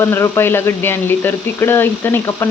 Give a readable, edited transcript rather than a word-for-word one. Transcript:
15 रुपयाला गड्डी आणली. तर तिकडं इथं नाही का.